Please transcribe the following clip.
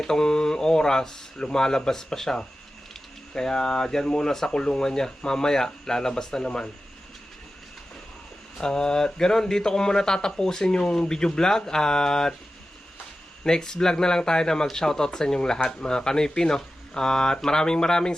Itong oras, lumalabas pa siya. Kaya dyan muna sa kulungan niya. Mamaya, lalabas na naman. At ganoon, dito ko muna tatapusin yung video vlog at next vlog na lang tayo na mag-shoutout sa inyong lahat, mga kanoypi, no? At maraming maraming